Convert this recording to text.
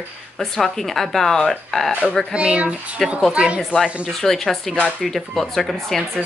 Was talking about overcoming difficulty in his life and just really trusting God through difficult circumstances.